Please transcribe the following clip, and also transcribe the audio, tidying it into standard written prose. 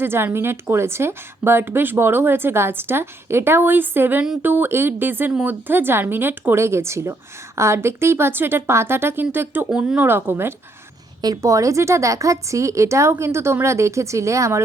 Germinate করেছে, but বেশ বড় হয়েছে গাছটা। এটা ওই 7 to 8 ডেজের মধ্যে জার্মিনেট করে গেছিলো। আর দেখতেই পাচ্ছ এটার পাতাটা কিন্তু একটু অন্য রকমের। এরপরে যেটা দেখাচ্ছি এটাও কিন্তু তোমরা দেখেছিলে আমার।